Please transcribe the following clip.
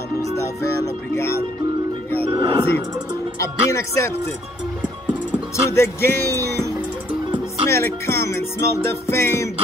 Luz da Vela, obrigado. Obrigado, Brasil. I've been accepted to the game. Smell it coming, smell the fame.